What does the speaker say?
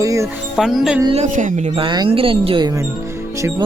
പണ്ടെല്ലാ ഫാമിലിയും ഭയങ്കര എൻജോയ്മെൻറ്റ്. പക്ഷെ ഇപ്പോൾ.